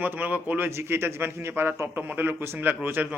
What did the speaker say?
মই তোমালোকক ক'লোৱে, যিকেইটা যিমানখিনি পাৰা টপ টপ মডেলৰ কুৱেশ্যনবিলাক ৰৈ যায়।